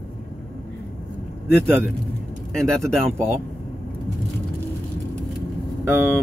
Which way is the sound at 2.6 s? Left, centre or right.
Centre.